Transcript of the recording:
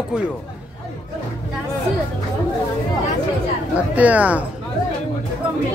Kuyo. Atia.